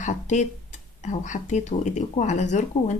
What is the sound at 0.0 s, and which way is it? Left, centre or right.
Speech, left.